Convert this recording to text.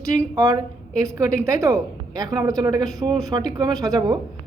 Or এক্সকিউটিং, তাই তো? এখন আমরা চলো এটাকে সঠিক ক্রমে সাজাবো।